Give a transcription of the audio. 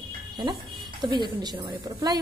है ना। तभी ये कंडीशन हमारे ऊपर अप्लाई।